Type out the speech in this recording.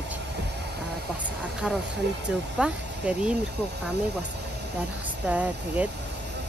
Бас анхааруулах нь зөв байх. Тэгэхээр иймэрхүү гамыг бас барих ёстой. Тэгээд.